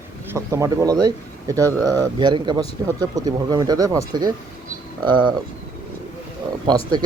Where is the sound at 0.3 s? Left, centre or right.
Centre.